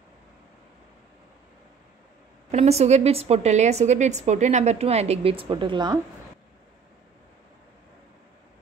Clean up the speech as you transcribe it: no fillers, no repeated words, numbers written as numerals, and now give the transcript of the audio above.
இப்போ நம்ம sugar beads போட்டு இல்லையா, சுகர் பீட்ஸ் போட்டு number 2 antique beads போட்டுக்கலாம்.